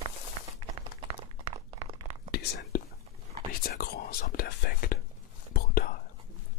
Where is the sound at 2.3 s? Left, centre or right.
Left.